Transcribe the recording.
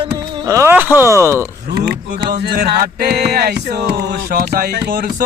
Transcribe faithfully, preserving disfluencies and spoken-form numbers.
ওহো। রূপগঞ্জের হাটে আইসো, সদাই করছো।